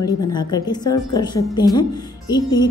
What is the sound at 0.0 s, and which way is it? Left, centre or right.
A woman's voice, centre.